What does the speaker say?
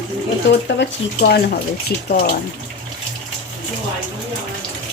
তোর তো আবার চিকন হবে, চিকন।